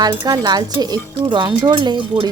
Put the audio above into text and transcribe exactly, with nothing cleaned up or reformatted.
হালকা লালচে একটু রং ধরলে বড়ি।